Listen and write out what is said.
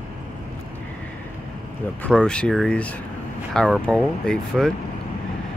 The Pro Series power pole, 8 foot.